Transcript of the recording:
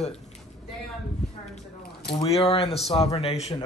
Dan turns it on. We are in the sovereign nation.